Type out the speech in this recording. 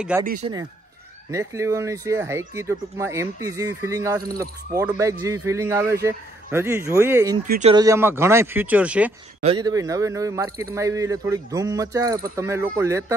ગાડી છે ને નેક્સ્ટ લેવલની છે. હાઈકી તો ટૂંકમાં એમટી જેવી ફિલિંગ આવે છે, મતલબ સ્પોર્ટ બાઇક જેવી ફિલિંગ આવે છે. હજી જોઈએ ઇન ફ્યુચર, હજી આમાં ઘણા ફ્યુચર છે. હજી તો ભાઈ નવી નવી માર્કેટમાં આવી એટલે થોડીક ધૂમ મચાવે, પણ તમે લોકો લેતા.